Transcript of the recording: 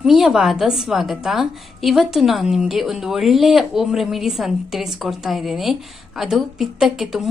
ಆತ್ಮೀಯವಾದ ಸ್ವಾಗತ. ಇವತ್ತು ನಾನು ನಿಮಗೆ ಒಂದು ಒಳ್ಳೆಯ ಹೋಮ್ ರೆಮಿಡೀಸ್ ಅಂತ ತಿಳಿಸ್ಕೊಡ್ತಾ ಇದ್ದೇನೆ. ಅದು ಪಿತ್ತಕ್ಕೆ ತುಂಬ.